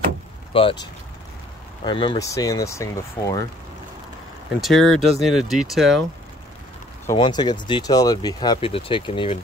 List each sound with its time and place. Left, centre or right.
0.5 s speech: left
1.9 s speech: centre
4.6 s speech: centre
7.1 s speech: centre